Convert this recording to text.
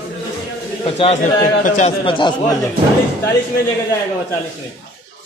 50 में 50 50 बोल दो। 40 में लेके जाएगा वो, 40 में।